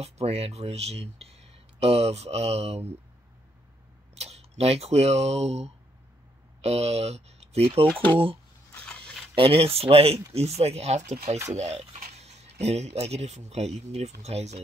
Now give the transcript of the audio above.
Off-brand version of NyQuil VapoCool, and it's like half the price of that. And I get it from you can get it from Kaiser.